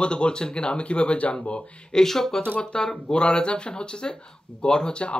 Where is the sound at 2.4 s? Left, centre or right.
Left.